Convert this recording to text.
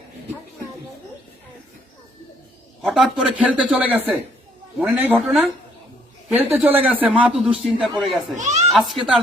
হঠাৎ করে খেলতে চলে গেছে, মনে নেই ঘটনা? খেলতে চলে গেছে, মা তো দুশ্চিন্তা করে গেছে। আজকে তার